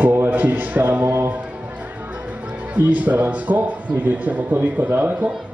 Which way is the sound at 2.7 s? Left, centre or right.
Right.